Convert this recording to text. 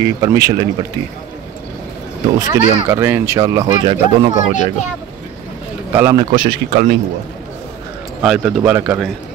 Permission लेनी पड़ती है, तो उसके लिए हम कर रहे हैं। इंशाअल्लाह हो जाएगा, दोनों का हो जाएगा। कल हमने कोशिश की, कल नहीं हुआ, आज फिर दोबारा कर रहे हैं।